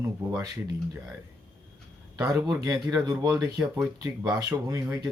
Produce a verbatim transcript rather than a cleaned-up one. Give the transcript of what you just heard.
উপবাসে দিন যায়। তাহার উপর জ্ঞাতিরা দুর্বল দেখিয়া পৈতৃক বাসভূমি হইতে।